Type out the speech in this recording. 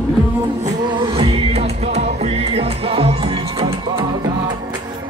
Приятно, приятно быть, как вода.